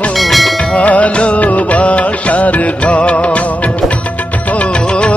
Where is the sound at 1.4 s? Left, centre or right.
Left.